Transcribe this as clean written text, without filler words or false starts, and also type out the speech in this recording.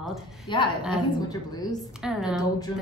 Yeah, I think it's winter blues. I don't know.